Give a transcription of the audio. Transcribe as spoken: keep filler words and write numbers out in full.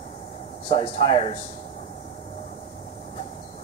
Size tires.